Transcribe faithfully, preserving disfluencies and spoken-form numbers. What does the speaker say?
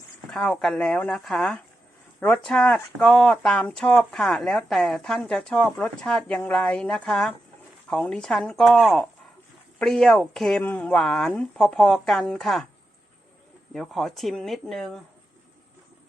เข้ากันแล้วนะคะ รสชาติก็ตามชอบค่ะ แล้วแต่ท่านจะชอบรสชาติอย่างไรนะคะ ของดิฉันก็ เปรี้ยวเค็มหวานพอๆกันค่ะ เดี๋ยวขอชิมนิดนึง